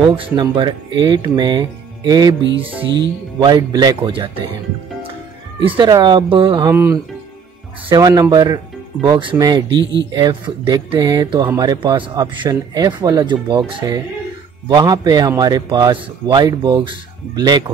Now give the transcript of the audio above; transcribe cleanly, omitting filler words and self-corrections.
Box number 8 में A B C white black हो जाते हैं। इस तरह अब हम 7 नंबर बॉक्स में D E F देखते हैं तो हमारे पास ऑप्शन F वाला जो बॉक्स है वहाँ पे हमारे पास white box black हो।